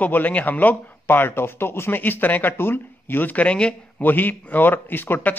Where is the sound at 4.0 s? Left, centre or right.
Left.